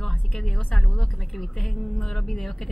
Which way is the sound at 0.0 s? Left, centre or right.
Centre.